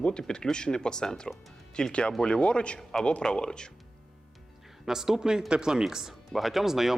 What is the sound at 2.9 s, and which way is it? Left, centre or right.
Speech, centre.